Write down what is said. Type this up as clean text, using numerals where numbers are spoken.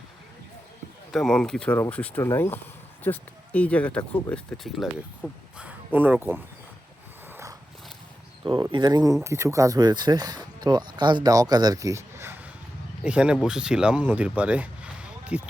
তেমন কিছু আর অবশিষ্ট নাই। জাস্ট এই জায়গাটা খুব এস্থেটিক লাগে, খুব অন্যরকম। তো ইদানিং কিছু কাজ হয়েছে, তো কাজ না অকাজ আর কি। এখানে বসেছিলাম নদীর পাড়ে, কি।